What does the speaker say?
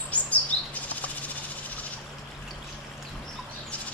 (no speech)